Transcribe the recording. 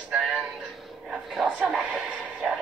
Stand. Of course, Your Majesty.